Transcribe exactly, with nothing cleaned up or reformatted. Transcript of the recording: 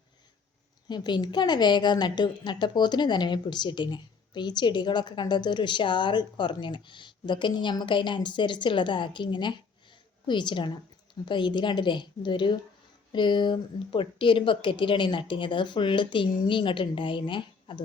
അപ്പോൾ എനിക്കാണ് വേഗം നട്ട് നട്ടപ്പോത്തിന് തന്നെ വേഗം പിടിച്ചിട്ടിന്. അപ്പോൾ ഈ ചെടികളൊക്കെ കണ്ടത് ഒരു ഉഷാറ് കുറഞ്ഞാണ്. ഇതൊക്കെ ഇനി നമുക്ക് അതിനനുസരിച്ചുള്ളതാക്കി ഇങ്ങനെ കുഴിച്ചിടണം. അപ്പോൾ ഇത് കണ്ടില്ലേ, ഇതൊരു ഒരു പൊട്ടിയൊരു ബക്കറ്റിലാണ് ഈ നട്ടിനത്. അത് ഫുള്ള് തിങ്ങി ഇങ്ങോട്ട് ഉണ്ടായിനെ. അത്.